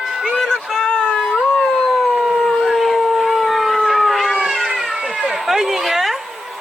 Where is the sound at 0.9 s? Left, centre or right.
Left.